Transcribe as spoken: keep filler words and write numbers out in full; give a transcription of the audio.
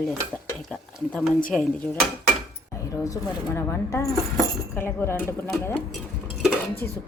చేస్తా. ఇక ఎంత మంచిగా అయింది చూడండి. ఈరోజు మరి మన వంట కలగూర వండుకున్నాం కదా, మంచి.